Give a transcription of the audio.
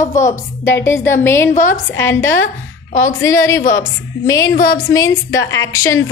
Verbs, that is the main verbs and the auxiliary verbs. Main verbs means the action.